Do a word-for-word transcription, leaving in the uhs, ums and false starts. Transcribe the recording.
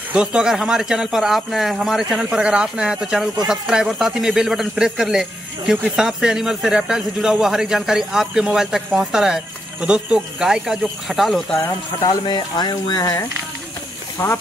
दोस्तों अगर हमारे चैनल पर आप नए हैं हमारे चैनल पर अगर आप नए हैं तो चैनल को सब्सक्राइब और साथ ही में bell button press कर ले, क्योंकि सांप से, एनिमल से, रेप्टाइल से जुड़ा हुआ हर एक जानकारी आपके मोबाइल तक पहुंचता रहे। तो दोस्तों गाय का जो खटाल होता है, हम खटाल में आए हुए हैं। सांप।